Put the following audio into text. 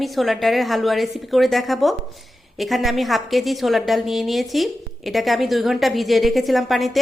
আমি ছোলার ডালের হালুয়া রেসিপি করে দেখাবো। এখানে আমি হাফ কেজি ছোলার ডাল নিয়ে নিয়েছি। এটাকে আমি 2 ঘন্টা ভিজিয়ে রেখেছিলাম পানিতে।